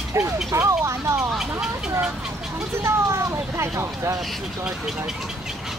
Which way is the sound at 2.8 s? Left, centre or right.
Right.